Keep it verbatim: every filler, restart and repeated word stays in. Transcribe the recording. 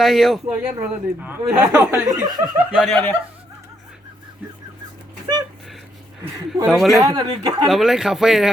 ไรเฮียว Royal Paladin ไม่ใช่ เดี๋ยวเดี๋ยวเดี๋ยว เรามาเล่น เรามาเล่นคาเฟ่นะครับ